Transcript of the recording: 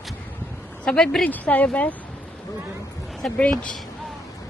Sa may bridge tayo, Bes? Sa bridge.